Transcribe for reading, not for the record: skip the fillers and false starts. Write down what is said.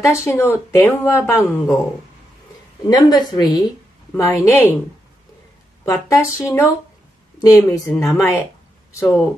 私の電話番号。Number three, my name. 私の name is 名前。So